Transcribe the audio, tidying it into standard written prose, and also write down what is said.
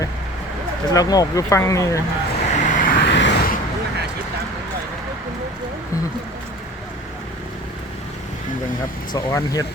เห็ดละโงกอยู่ฝั่งนี้ เบิ่งครับสะออนเห็ด